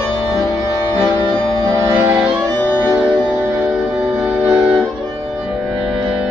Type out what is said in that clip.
(no speech)